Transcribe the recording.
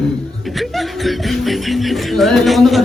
বন্ধ কর।